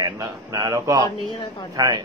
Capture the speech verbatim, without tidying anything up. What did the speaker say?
นแล้วนะแล้วก็ ตอนนี้นะตอนนี้ ใช่